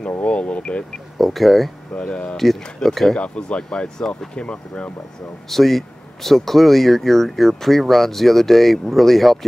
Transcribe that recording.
The roll a little bit. Okay. But the takeoff was like by itself. It came off the ground by itself. So clearly your pre-runs the other day really helped.